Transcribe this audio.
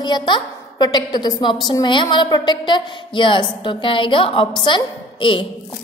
लिया था? प्रोटेक्टर। तो इसमें ऑप्शन में है हमारा प्रोटेक्टर, यस, तो क्या आएगा? Option A.